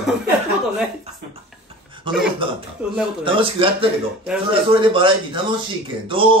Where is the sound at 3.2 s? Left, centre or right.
Centre.